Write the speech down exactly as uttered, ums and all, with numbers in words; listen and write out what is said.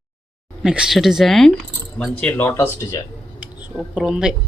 Next design. మంచి lotus design. Super ఉంది.